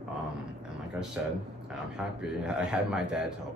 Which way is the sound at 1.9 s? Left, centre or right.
Centre.